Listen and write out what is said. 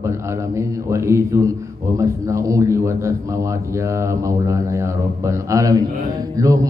Alamin wa isun wa masnauli wa tasmawati ya maulana ya rabbal alamin. Lahum.